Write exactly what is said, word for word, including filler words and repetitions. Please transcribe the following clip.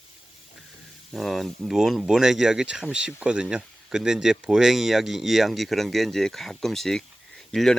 어, 모내기하기 참 쉽거든요. 근데 이제 보행 이야기, 이양기 그런 게 이제 가끔씩 일 년에.